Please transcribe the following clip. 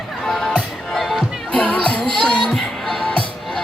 Pay attention.